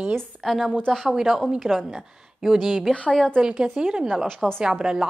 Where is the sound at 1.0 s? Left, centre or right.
Centre.